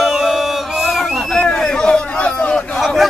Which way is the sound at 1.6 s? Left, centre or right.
Centre.